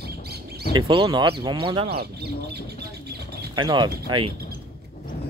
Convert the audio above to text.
Ele falou 9, vamos mandar 9. Aí 9, aí.